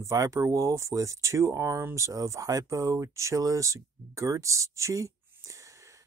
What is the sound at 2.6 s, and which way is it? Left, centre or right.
Speech, right.